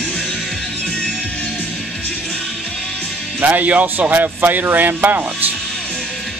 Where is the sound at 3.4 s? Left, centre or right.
Right.